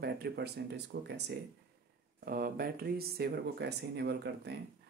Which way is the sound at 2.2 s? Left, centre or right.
Right.